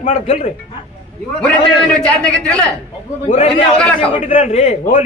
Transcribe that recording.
ಮಾಡ್ಬೇಕಿಲ್ರಿ? ಮೂರನೇ ತಿಂಗಳು ನೀವು ಚಾರ್ಜ್ನಾಗ ಇದ್ರಿಲ್ಲ? ಮೂರನೇ ತಿಂಗಳು ಬಿಟ್ಟಿದ್ರಲ್ರಿ. ಹೋಲ್.